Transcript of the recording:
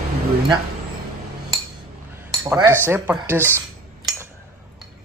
Enak. Pedesnya pedes.